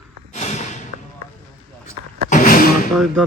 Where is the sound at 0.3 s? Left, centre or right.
Centre.